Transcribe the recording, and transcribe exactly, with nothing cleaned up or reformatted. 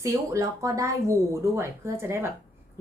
Silk แล้วก็ด้ายวูด้วยเพื่อจะได้แบบ